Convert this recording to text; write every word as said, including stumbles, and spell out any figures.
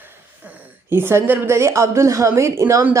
ಈ ಸಂದರ್ಭದಲ್ಲಿ ಅಬ್ದುಲ್ ಹಮೀದ್ ಇನಾಮ್ದಾರ್.